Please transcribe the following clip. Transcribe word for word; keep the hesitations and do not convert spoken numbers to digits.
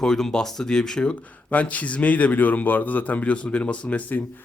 Koydum bastı diye bir şey yok. Ben çizmeyi de biliyorum bu arada. Zaten biliyorsunuz benim asıl mesleğim.